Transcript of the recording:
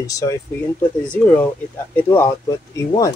So if we input a 0, it will output a 1.